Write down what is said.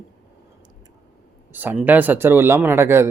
சண்டை சச்சரவு இல்லாமல் நடக்காது.